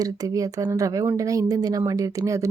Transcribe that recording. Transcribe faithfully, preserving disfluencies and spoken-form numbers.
ಇರ್ತೀವಿ ಅಥವಾ ನಾನು ರವೆ ಉಂಡೆನ ಹಿಂದಿನ ದಿನ ಮಾಡಿರ್ತೀನಿ, ಅದನ್ನು.